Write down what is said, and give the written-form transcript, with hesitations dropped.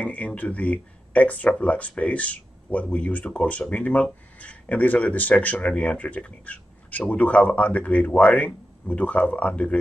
Into the extra plaque space, what we used to call subintimal, and these are the dissection and re-entry techniques. So we do have antegrade wiring, we do have antegrade